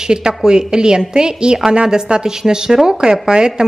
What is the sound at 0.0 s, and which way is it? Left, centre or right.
A woman's voice, right.